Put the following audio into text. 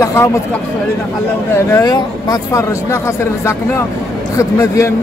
خاومة تكرفسوا علينا، خلاونا هنايا ما تفرجنا، خاص رزقنا الخدمة ديالنا.